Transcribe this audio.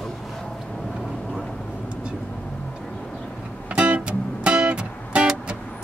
1, 2, 3.